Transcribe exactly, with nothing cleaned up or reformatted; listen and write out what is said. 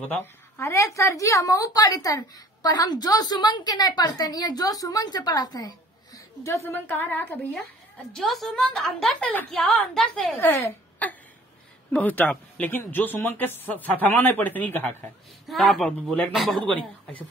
बताओ। अरे सर जी हम पढ़तन पर हम जो सुमंग के नहीं पढ़ते, ये जो सुमंग से पढ़ाते हैं। जो सुमंग कहाँ रहा था भैया? जो सुमंग अंदर से लेके आओ, अंदर से। बहुत टफ, लेकिन जो सुमंग के सथमा नहीं पढ़ते नहीं कहा है। टॉप बोले एकदम बहुत बड़ी ऐसे।